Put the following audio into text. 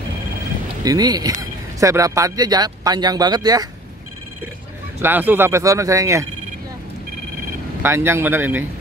Ini zebra partnya panjang banget ya. Langsung sampai sono sayangnya. Panjang bener ini.